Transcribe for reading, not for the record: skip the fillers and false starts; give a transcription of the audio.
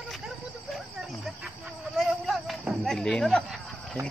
Ang dilim.